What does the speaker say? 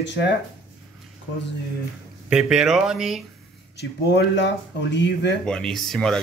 C'è cose. Peperoni, cipolla, olive. Buonissimo, ragazzi.